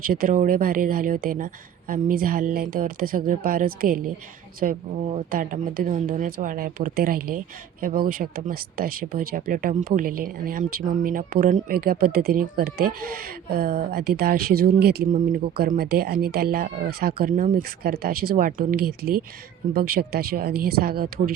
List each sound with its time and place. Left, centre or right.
0.0 s speech: right